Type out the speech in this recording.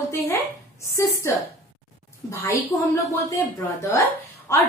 बोलते हैं सिस्टर। भाई को हम लोग बोलते हैं ब्रदर और।